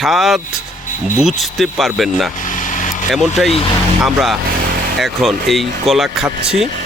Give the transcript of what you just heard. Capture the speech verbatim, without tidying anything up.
স্বাদ বুঝতে পারবেন না, এমনটাই আমরা এখন এই কলা খাচ্ছি।